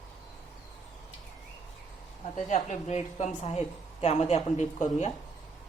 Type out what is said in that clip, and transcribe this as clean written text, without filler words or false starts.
आता जे आपले ब्रेड क्रम्स आहेत त्यामध्ये आपण डीप करूया.